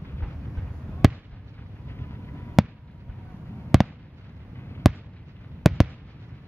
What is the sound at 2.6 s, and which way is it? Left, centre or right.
Fireworks, centre.